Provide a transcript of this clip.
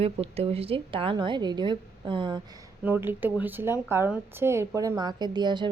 হয়ে পড়তে বসেছি তা নয়, রেডি হয়ে নোট লিখতে বসেছিলাম, কারণ হচ্ছে এরপরে মাকে দিয়ে আসার।